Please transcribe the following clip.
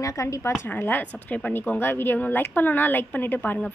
கண்டிப்பாக சேனலை சப்ஸ்கிரைப் பண்ணிக்கோங்க. வீடியோ இன்னும் லைக் பண்ணலன்னா லைக் பண்ணிவிட்டு பாருங்கள்.